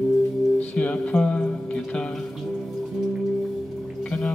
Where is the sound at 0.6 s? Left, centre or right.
Left.